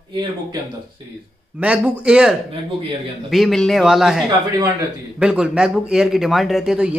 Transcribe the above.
Air book के अंदर series, MacBook air, MacBook air के अंदर भी मिलने वाला है। काफी डिमांड रहती है। बिल्कुल, मैकबुक एयर की डिमांड रहती है, तो ये।